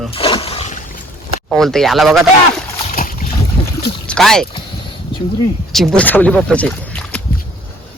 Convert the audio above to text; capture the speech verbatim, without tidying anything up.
बोलते याला बघा तर. काय? चिंबुरी. चिंबूर चावली बाप्पाची.